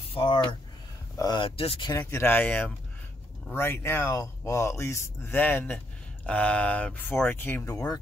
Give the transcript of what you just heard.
Far disconnected I am right now. Well, at least then, before I came to work.